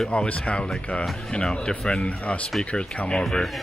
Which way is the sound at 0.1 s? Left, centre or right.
Centre.